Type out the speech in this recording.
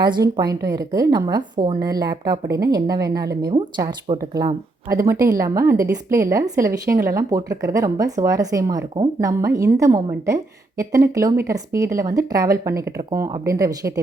Charging பாயிண்ட்டும் இருக்குது. நம்ம ஃபோனு, லேப்டாப் அப்படின்னு என்ன வேணாலுமே சார்ஜ் போட்டுக்கலாம். அது மட்டும் இல்லாமல் அந்த டிஸ்பிளேல சில விஷயங்களெல்லாம் போட்டிருக்கிறது ரொம்ப சுவாரஸ்யமாக இருக்கும். நம்ம இந்த மொமெண்ட்டு எத்தனை கிலோமீட்டர் ஸ்பீடில் வந்து ட்ராவல் பண்ணிக்கிட்டு இருக்கோம் அப்படின்ற விஷயத்தை.